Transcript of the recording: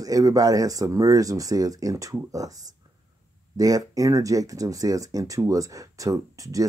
Everybody has submerged themselves into us. They have interjected themselves into us to just